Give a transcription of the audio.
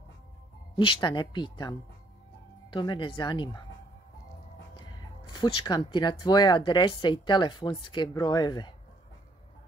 Ništa ne pitam, to me ne zanima. Fućkam ti na tvoje adrese i telefonske brojeve.